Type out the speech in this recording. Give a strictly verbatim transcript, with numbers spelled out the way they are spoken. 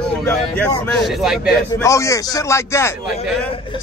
Yes, man. Shit like that. Oh yeah, shit like that. Shit like that.